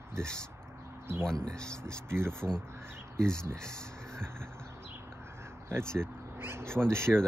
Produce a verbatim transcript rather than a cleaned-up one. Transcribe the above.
This oneness, this beautiful isness. That's it. Just wanted to share that.